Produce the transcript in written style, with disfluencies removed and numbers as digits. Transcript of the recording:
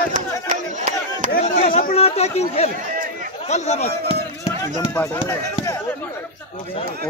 खेल अपना अटैकिंग खेल। चल शाबाश। एकदम पाट गया।